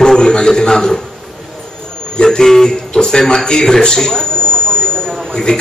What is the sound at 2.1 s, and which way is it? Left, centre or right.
A man's voice, left.